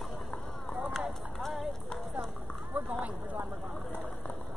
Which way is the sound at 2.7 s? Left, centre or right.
Right.